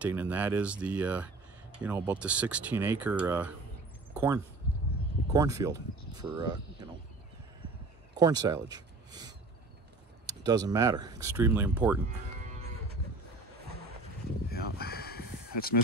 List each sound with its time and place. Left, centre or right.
0.0 s speech: centre
4.1 s a sound: centre
5.3 s speech: centre
8.1 s speech: centre
12.1 s moo: centre
13.6 s vehicle: right
14.5 s a sound: left